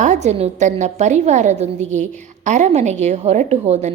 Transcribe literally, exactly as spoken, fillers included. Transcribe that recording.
ರಾಜನು ತನ್ನ ಪರಿವಾರದೊಂದಿಗೆ ಅರಮನೆಗೆ ಹೊರಟು ಹೋದನು.